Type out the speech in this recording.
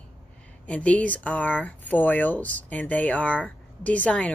And these are foils, and they are designer.